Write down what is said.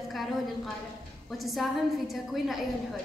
أفكاره للقارئ وتساهم في تكوين رأيه الحر.